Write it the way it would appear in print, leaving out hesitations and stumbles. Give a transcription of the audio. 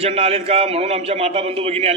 आलेत का म्हणून आमच्या माता बंधू भगिनी.